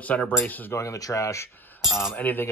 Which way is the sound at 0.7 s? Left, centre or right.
Left.